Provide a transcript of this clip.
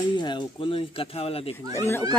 है वो कोनो कथा वाला देखना है।